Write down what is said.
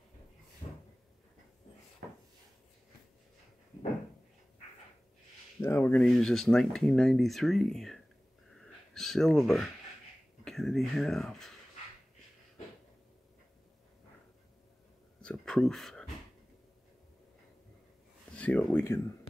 Now we're going to use this 1993 silver Kennedy half. It's a proof. Let's see what we can